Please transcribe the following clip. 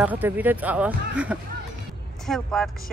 აღდები და წავალ. მთელ პარკში.